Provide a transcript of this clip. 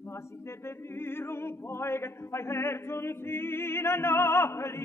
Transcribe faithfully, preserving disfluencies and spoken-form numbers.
Was sich der Berührung beuget, bei Herz und Sinne nachliegt.